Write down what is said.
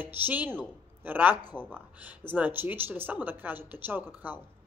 Većinu rakova, znači vi ćete samo da kažete čao kakao.